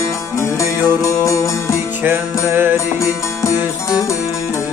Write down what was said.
Yürüyorum dikenlerin üstünde.